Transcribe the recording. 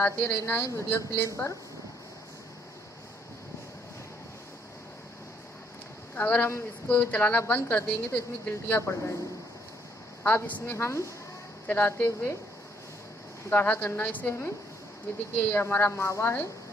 चलाते रहना है मीडियम फ्लेम पर। अगर हम इसको चलाना बंद कर देंगे तो इसमें गिल्टियाँ पड़ जाएंगी। अब इसमें हम चलाते हुए गाढ़ा करना है इसे हमें। ये देखिए ये हमारा मावा है।